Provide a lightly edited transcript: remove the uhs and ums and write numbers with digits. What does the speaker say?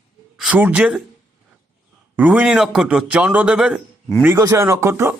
সূর্যের রোহিণী নক্ষত্র, চন্দ্রদেবের মৃগশিরা নক্ষত্র।